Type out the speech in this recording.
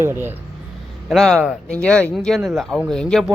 கிடையாது. ஏன்னா நீங்கள் இங்கேன்னு இல்லை, அவங்க எங்கே.